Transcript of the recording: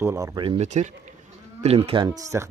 طول 40 متر. بالإمكان تستخدم.